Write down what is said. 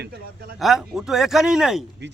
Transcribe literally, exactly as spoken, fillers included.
হ্যাঁ, ও তো এখানেই নাই।